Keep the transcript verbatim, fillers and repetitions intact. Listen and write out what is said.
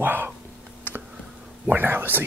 Wow. When I was a